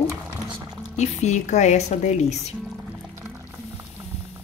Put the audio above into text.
E fica essa delícia.